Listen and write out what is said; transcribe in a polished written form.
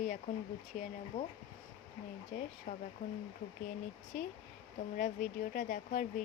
এখন গুছিয়ে নেব। এই যে সব এখন ঢুকিয়ে নিচ্ছি। তোমরা ভিডিওটা দেখো আর।